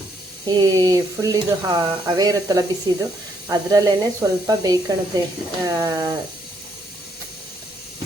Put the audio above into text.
ಈ ಫುಲ್ ಇದು ಹವೆ ಇರುತ್ತಲ್ಲ ಬಿಸಿದು, ಅದರಲ್ಲೇ ಸ್ವಲ್ಪ ಬೇಯ್ಕಣತೆ.